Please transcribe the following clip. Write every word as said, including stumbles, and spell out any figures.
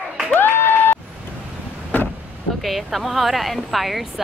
Ok, estamos ahora en Fireside.